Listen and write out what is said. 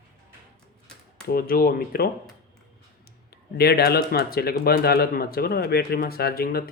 તો જુઓ મિત્રો, ડેડ હાલતમાં જ છે, એટલે કે બંધ હાલતમાં જ છે, બરાબર. આ બેટરીમાં ચાર્જિંગ નથી.